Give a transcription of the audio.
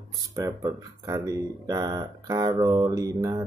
Pepper, Carolina.